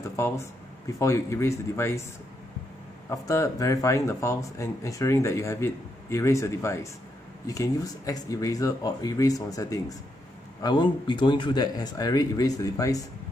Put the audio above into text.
The files before you erase the device. After verifying the files and ensuring that you have it, erase your device. You can use XEraser or erase from settings. I won't be going through that as I already erased the device.